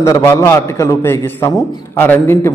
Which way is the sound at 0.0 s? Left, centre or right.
Centre.